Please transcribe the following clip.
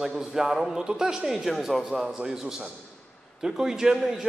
Z wiarą, no to też nie idziemy za Jezusem. Tylko idziemy, idziemy.